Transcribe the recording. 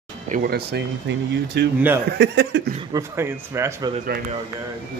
You want to say anything to YouTube? No. We're playing Smash Brothers right now, guys.